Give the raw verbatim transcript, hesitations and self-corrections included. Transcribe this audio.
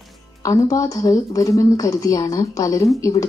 അണുബാധകൾ വരുമെന്നു കരുതിയാണ് പലരും ഇവിടെ.